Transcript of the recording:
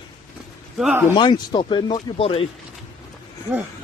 Your mind's stopping, not your body.